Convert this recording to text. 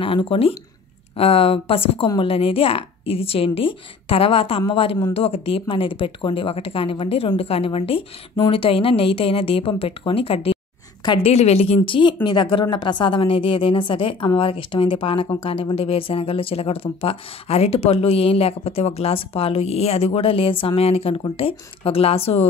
అనుకొని పసుపు కొమ్ములు అనేది ఇది చేయండి. తర్వాత అమ్మవారి ముందు ఒక దీపం అనేది పెట్టుకోండి. ఒకటి కానివ్వండి, రెండు కానివ్వండి, నూనెతో అయినా నెయ్యితో అయినా దీపం పెట్టుకొని కడ్డీలు వెలిగించి మీ దగ్గర ఉన్న ప్రసాదం అనేది ఏదైనా సరే అమ్మవారికి ఇష్టమైంది పానకం కానివ్వండి, వేరుశనగలు, చిలకడ దుంప, అరటి పళ్ళు, ఏం లేకపోతే ఒక గ్లాసు పాలు, అది కూడా లేదు సమయానికి అనుకుంటే ఒక గ్లాసు.